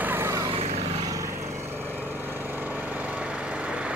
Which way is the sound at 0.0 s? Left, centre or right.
Right.